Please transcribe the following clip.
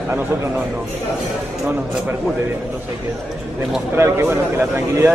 A nosotros no nos repercute bien, entonces hay que demostrar que, bueno, que la tranquilidad.